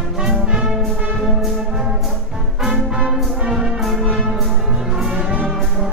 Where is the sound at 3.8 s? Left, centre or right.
Centre.